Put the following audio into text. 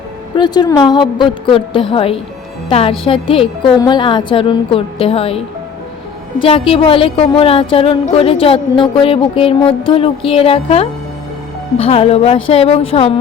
প্রচুর মহব্বত করতে হয়, তার সাথে কোমল আচরণ করতে হয়। যাকে বলে কোমল আচরণ করে যত্ন করে বুকের মধ্যে লুকিয়ে রাখা, ভালোবাসা এবং সম্মান।